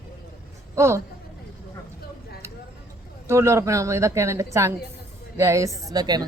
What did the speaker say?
ഓ, തൊഴിലുറപ്പിന് ഇതൊക്കെയാണ് എന്റെ chunks guys, ഇതൊക്കെയാണ്.